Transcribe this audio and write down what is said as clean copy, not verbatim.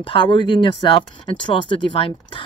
Power within yourself and trust the divine.